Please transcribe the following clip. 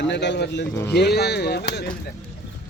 ఏమీ లేదు.